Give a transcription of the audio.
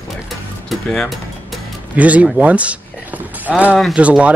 Like 2 p.m. You just eat once? There's a lot.